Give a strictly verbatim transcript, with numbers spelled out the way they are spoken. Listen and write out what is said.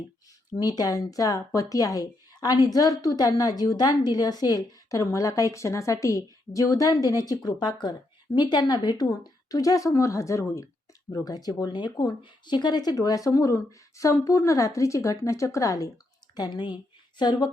मी त्यांचा पती आहे आणि जर तू त्यांना जीवदान दिले असेल तर मला काही क्षणासाठी जीवदान देण्याची कृपा कर. मी त्यांना भेटून तुझ्यासमोर हजर होईल. मृगाचे बोलणे ऐकून शिकाऱ्याच्या डोळ्यासमोरून संपूर्ण रात्रीचे घटनाचक्र आले. त्यांनी सर्व.